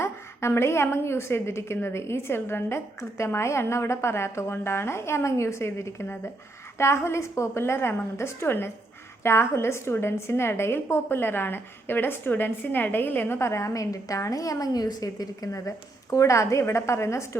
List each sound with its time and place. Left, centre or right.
0.0 s a woman's voice: left
13.4 s a woman's voice: left